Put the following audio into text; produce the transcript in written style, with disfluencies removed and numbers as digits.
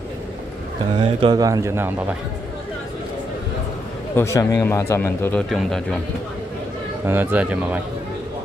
各位观众就那样，拜拜。我下面个马咱们多多点大点，那个再见，拜拜。